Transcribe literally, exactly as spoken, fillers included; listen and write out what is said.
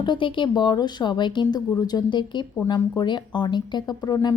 ছোট থেকে বড় সবাই কিন্তু গুরুজনদেরকে প্রণাম করে অনেক টাকা প্রণাম।